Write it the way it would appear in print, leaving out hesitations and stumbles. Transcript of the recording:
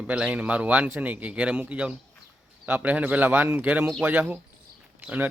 પહેલાં એને મારું વાન છે ને કે ઘેરે મૂકી જાવ ને, તો આપણે છે ને પહેલાં વાન ઘેરે મૂકવા જાઉં અને.